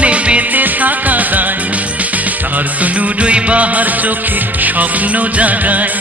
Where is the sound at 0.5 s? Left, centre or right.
Right.